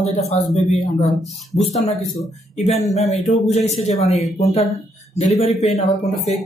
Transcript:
এটা first baby, আমরা বুঝতাম না কিছু। ইভেন ম্যাম এটাও বুঝাইছে যে মানে কোনটা ডেলিভারি পেন আবার কোনটা ফেক।